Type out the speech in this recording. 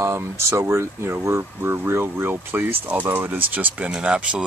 So we're real, real pleased, although it has just been an absolute